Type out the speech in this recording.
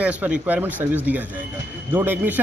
As per requirement service दिया जाएगा। दो टेक्नीशियन।